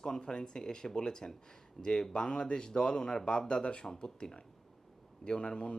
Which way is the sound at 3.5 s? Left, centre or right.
Left.